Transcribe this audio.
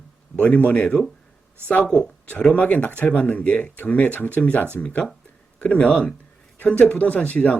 뭐니 뭐니 해도 싸고 저렴하게 낙찰받는 게 경매의 장점이지 않습니까? 그러면 현재 부동산 시장